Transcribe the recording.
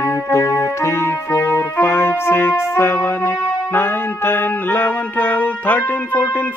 2 3 4 5 6 7 8 9 10 11 12 13 14.